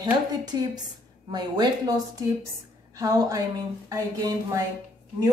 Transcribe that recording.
Healthy tips, my weight loss tips, how I gained my new.